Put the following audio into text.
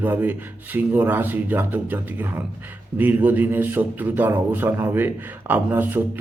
সিংহ রাশি জাতক জাতিকা হন, দীর্ঘদিনের শত্রুতার অবসান হবে। আপনার শত্রু।